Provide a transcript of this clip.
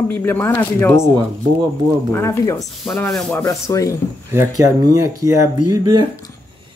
Bíblia maravilhosa. Boa, boa, boa, boa. Maravilhosa. Bora lá, meu amor, abraçou aí. E aqui a minha, aqui é a Bíblia.